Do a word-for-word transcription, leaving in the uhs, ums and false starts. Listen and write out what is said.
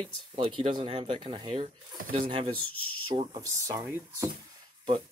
Like, he doesn't have that kind of hair. He doesn't have his sort of sides. But